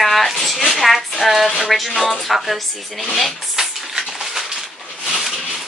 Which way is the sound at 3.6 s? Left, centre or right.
Centre.